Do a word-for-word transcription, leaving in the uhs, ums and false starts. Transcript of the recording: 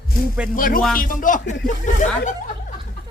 กูเป็น เปิดทุก ห่วง ทีมึงด้วย ฮะ